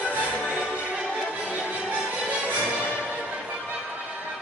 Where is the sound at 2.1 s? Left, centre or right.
Right.